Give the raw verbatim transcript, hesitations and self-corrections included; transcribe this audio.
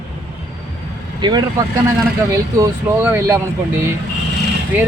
Divider పక్కన కనుక వెళ్తూ స్లోగా వెళ్ళామనుకోండి, వేరే.